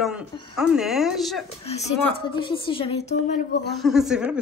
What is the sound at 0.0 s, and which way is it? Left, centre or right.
A woman's voice, centre.